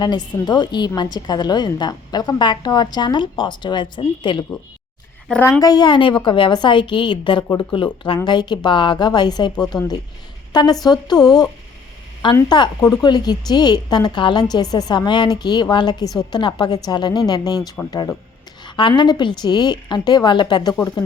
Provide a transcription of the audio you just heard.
ఇస్తుందో ఈ మంచి కథలో విందాం. Welcome back to our channel Positive Vibes in Telugu. Rangayya అనే ఒక వ్యవసాయికి ఇద్దరు కొడుకులు. రంగయ్యకి బాగా వయసు అయిపోతుంది. తన సొత్తు అంతా కొడుకులకి ఇచ్చి తను కాలం చేసే సమయానికి వాళ్ళకి సొత్తును అప్పగించాలని నిర్ణయించుకుంటాడు. అన్నని పిలిచి, అంటే వాళ్ళ పెద్ద కొడుకుని.